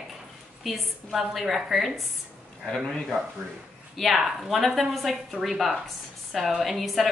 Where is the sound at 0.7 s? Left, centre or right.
Centre.